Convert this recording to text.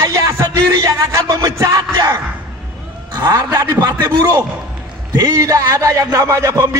Saya sendiri yang akan memecatnya. Karena di Partai Buruh tidak ada yang namanya pembiayaan.